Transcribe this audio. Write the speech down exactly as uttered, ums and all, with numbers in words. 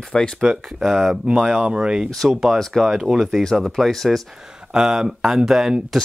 Facebook, uh, My Armoury, Sword Buyer's Guide, all of these other places. Um, and then